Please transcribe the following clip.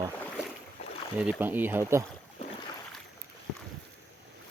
Pwede pang ihaw to.